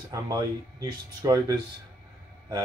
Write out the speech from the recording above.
And my new subscribers.